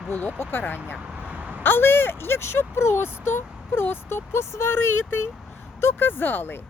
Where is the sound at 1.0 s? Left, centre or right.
Right.